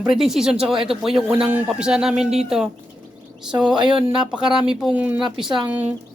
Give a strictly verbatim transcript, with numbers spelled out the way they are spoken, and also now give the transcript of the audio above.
Breeding season. So ito po yung unang papisa namin dito. So ayun, napakarami pong napisang.